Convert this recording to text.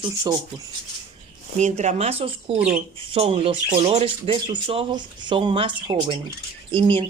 Sus ojos. Mientras más oscuros son los colores de sus ojos, son más jóvenes. Y mientras